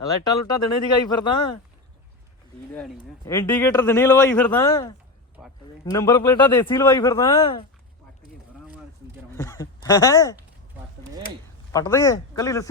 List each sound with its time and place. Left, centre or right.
0.3 s a man's voice: centre
2.7 s a man's voice: centre
9.4 s speech: centre
11.7 s a man's voice: centre